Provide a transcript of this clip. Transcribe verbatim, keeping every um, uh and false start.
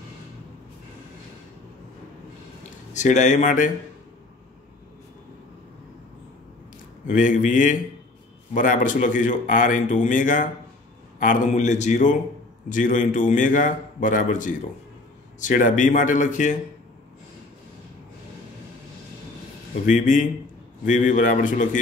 છેડા એ માટે વેગ વીએ બરાબર શું લખીશું? R into omega, આરનું મૂલ્ય zero, zero into omega બરાબર જીરો. છેડા બી માટે લખીએ વીબી, વીબી બરાબર શું લખીએ?